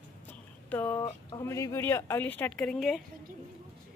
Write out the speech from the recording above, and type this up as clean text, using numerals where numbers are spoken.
तो हम वीडियो अगली स्टार्ट करेंगे।